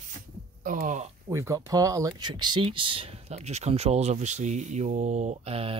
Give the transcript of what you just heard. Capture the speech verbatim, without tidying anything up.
Oh, we've got part electric seats. That just controls obviously your uh,